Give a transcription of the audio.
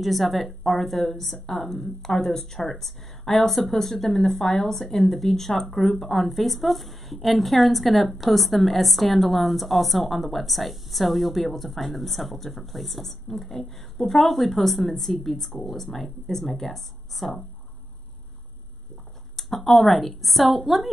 Of it are those charts. I also posted them in the files in the Bead Shop group on Facebook, and Karen's going to post them as standalones also on the website, so you'll be able to find them several different places. Okay, we'll probably post them in Seed Bead School is my guess. So, alrighty, so let me